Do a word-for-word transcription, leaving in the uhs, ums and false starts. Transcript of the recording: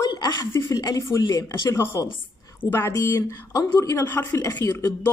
أحذف الألف واللام، أشيلها خالص، وبعدين أنظر إلى الحرف الأخير الضاد.